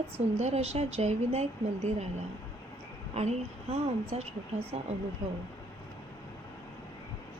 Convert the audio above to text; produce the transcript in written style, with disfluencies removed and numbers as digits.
सुंदर अशा जयविनायक मंदिराला आणि हा आमचा छोटासा अनुभव.